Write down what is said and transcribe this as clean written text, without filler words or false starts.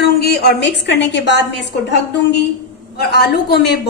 करूंगी और मिक्स करने के बाद मैं इसको ढक दूंगी और आलू को मैं।